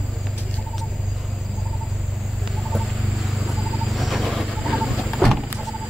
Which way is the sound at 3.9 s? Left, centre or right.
Centre.